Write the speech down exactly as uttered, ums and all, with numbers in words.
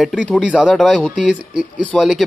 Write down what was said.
Battery थोड़ी ज़्यादा dry होती है इस, इस वाले के।